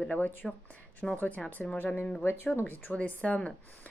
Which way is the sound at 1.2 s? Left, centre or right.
Left.